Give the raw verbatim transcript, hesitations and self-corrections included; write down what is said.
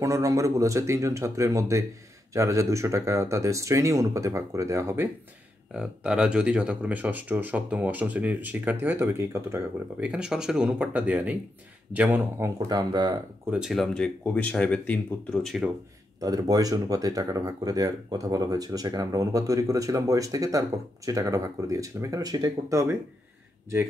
পনেরো নম্বরে বলেছে তিনজন ছাত্রের মধ্যে চার হাজার দুশো টাকা তাদের শ্রেণী অনুপাতে ভাগ করে দেওয়া হবে। তারা যদি যথাক্রমে ষষ্ঠ, সপ্তম ও অষ্টম শ্রেণীর শিক্ষার্থী হয় তবে কে কত টাকা করে পাবে। এখানে সরাসরি অনুপাতটা দেওয়া নেই। যেমন অঙ্কটা আমরা করেছিলাম যে কবির সাহেবের তিন পুত্র ছিল, তাদের বয়স অনুপাতে টাকাটা ভাগ করে দেওয়ার কথা বলা হয়েছিল, সেখানে আমরা অনুপাত তৈরি করেছিলাম বয়স থেকে, তারপর সে টাকাটা ভাগ করে দিয়েছিলাম। এখানে সেটাই করতে হবে যে।